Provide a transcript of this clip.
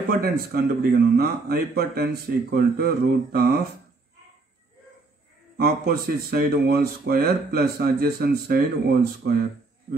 Hypotenuse கண்டுபிடிக்கணும்னா hypotenuse equal to root of opposite side whole square plus adjacent side whole square.